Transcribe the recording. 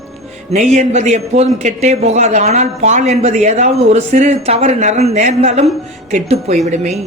நெய் என்பது எப்போதும் கெட்டே போகாது. ஆனால் பால் என்பது ஏதாவது ஒரு சிறு தவறு நேர்ந்தாலும் கெட்டு போய்விடுமே.